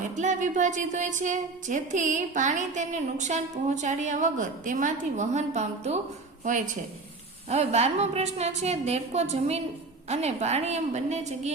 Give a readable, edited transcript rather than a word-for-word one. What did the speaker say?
એટલા વિભાજિત હોય છે જેથી પાણી તેને નુકસાન પહોંચાડ્યા વગર તેમાંથી વહન પામતું હોય છે. હવે 12મો પ્રશ્ન છે, દેડકો જમીન અને પાણી એમ બંને જગ્યાએ.